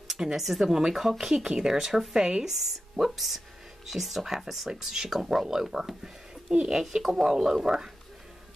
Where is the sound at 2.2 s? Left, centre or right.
Centre.